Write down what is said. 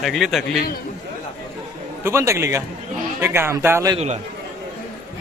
थकली थकली. तू पण थकली का? हे घामता आलंय तुला.